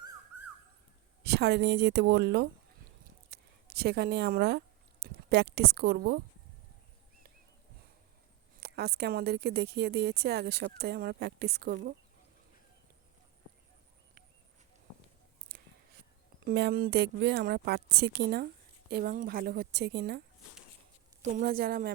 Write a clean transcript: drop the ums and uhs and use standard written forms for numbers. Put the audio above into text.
শাড়ি নিয়ে যেতে বলল, সেখানে আমরা প্র্যাকটিস করব। আজকে আমাদেরকে দেখিয়ে দিয়েছে, আগের সপ্তাহে আমরা প্র্যাকটিস করব। ম্যাম দেখবে আমরা পারছি কি না এবং ভালো হচ্ছে কি না। তোমরা যারা ম্যাম।